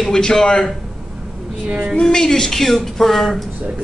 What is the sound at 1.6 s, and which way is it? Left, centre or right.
Speech, right.